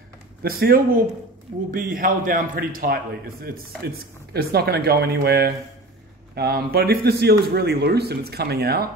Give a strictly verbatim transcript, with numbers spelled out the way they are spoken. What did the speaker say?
The seal will, will be held down pretty tightly. It's, it's, it's, it's not gonna go anywhere. Um, but if the seal is really loose and it's coming out,